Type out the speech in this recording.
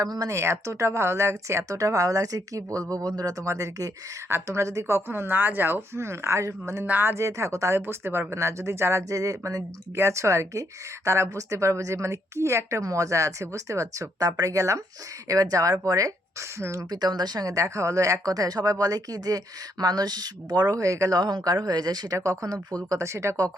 আমি মানে এতটা ভালো লাগছে, এতটা ভালো লাগছে, কি বলবো বন্ধুরা তোমাদেরকে। আর তোমরা যদি কখনো না যাও, আর মানে না যেয়ে থাকো তাহলে বুঝতে পারবে না। যদি যারা যে মানে গেছো আর কি, তারা বুঝতে পারবে যে মানে কি একটা মজা আছে, বুঝতে পারছো। তারপরে গেলাম, এবার যাওয়ার পরে প্রীতমদার সঙ্গে দেখা হলো। এক কথায় সবাই বলে কি যে মানুষ বড় হয়ে গেলে অহংকার হয়ে যায়, সেটা কখনো ভুল কথা, সেটা কখনো।